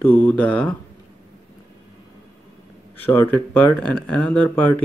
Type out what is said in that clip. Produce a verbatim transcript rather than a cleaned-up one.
To the shorted part and another part.